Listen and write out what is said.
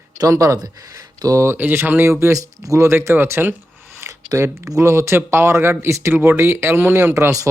চনপাড়াতে। তো এই যে সামনে ইউপিএসগুলো দেখতে পাচ্ছেন, তো এগুলো হচ্ছে power guard steel body aluminium.